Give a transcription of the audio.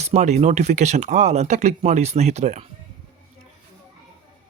ಮಾಡಿ, notification all ಅಂತ click ಮಾಡಿ ಸ್ನೇಹಿತರೆ.